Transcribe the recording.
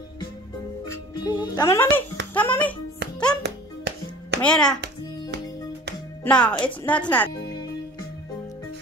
Come on, mommy. Come, mommy. Come. Mariana. No, that's not.